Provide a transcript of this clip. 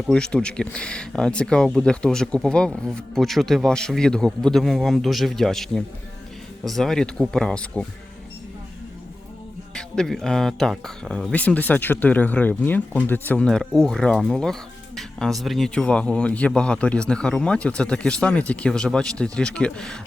Такої штучки. Цікаво буде, хто вже купував, почути ваш відгук. Будемо вам дуже вдячні за рідку праску. Так, 84 гривні, кондиціонер у гранулах. Зверніть увагу, є багато різних ароматів. Це такі ж самі, тільки вже бачите, трішки.